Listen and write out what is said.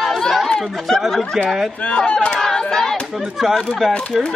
From the tribe of Gad. From the tribe of Asher.